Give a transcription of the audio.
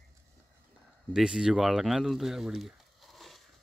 देसी जुगाड़ लगाया तुम तो यार, बढ़िया।